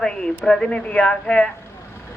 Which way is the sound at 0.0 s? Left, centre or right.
Centre.